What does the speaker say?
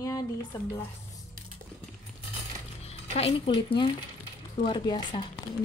Di 11. Kak, ini kulitnya luar biasa. Ini.